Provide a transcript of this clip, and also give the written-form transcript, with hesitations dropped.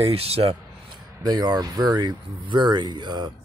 Case, they are very, very